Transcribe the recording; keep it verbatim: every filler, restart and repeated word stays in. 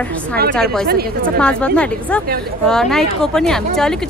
साढे चार भइसकेको छ, पाँच बज्न आँटेको छ। र नाइटको पनि हामी चाहिँ अलिकति।